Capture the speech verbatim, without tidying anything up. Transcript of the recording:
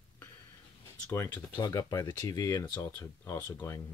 It's going to the plug up by the T V, and it's also, also going